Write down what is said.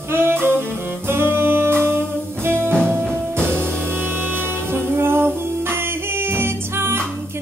For only time can.